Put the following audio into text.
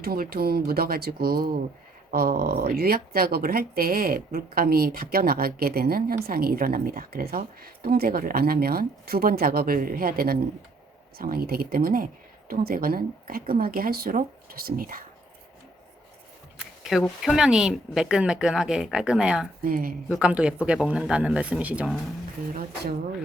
울퉁불퉁 묻어가지고 유약 작업을 할 때 물감이 다 껴나가게 되는 현상이 일어납니다. 그래서 똥 제거를 안 하면 두 번 작업을 해야 되는 상황이 되기 때문에 똥 제거는 깔끔하게 할수록 좋습니다. 결국 표면이 매끈매끈하게 깔끔해야 네, 물감도 예쁘게 먹는다는 말씀이시죠. 그렇죠.